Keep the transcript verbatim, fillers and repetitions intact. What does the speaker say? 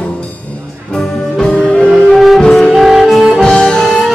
(no speech)